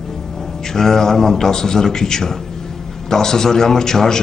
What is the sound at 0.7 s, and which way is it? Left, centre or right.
A man's voice, centre.